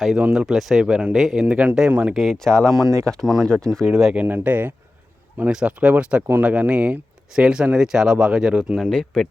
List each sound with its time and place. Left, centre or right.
0.3 s speech: centre
1.5 s speech: centre
2.1 s speech: centre
2.9 s speech: right
3.2 s speech: centre
4.1 s speech: right
5.5 s speech: centre
8.9 s speech: centre